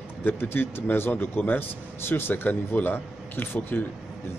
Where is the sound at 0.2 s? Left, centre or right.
Left.